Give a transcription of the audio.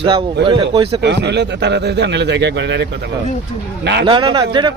যাবো, এটা কইছে কইছে। হলে তাড়াতাড়ি দেন, নাহলে জায়গা একবারে ডাইরেক্ট কথা বলো। না না না না, যেটা।